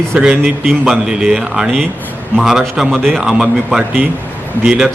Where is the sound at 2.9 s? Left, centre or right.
Centre.